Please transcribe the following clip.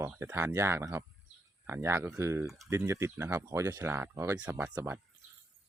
จะทานยากนะครับ ทานยากก็คือดินจะติดนะครับเขาจะฉลาดเขาก็จะสะบัดสะบัด